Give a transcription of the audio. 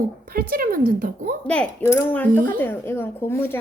팔찌를 만든다고? 네, 이런 거랑 똑같아요. 이건 고무장.